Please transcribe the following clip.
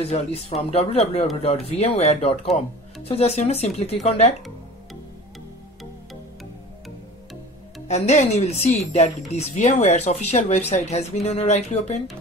Result is from www.vmware.com. So just simply click on that. And then you will see that this VMware's official website has been rightly opened.